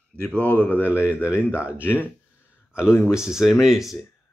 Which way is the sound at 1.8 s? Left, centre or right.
Left.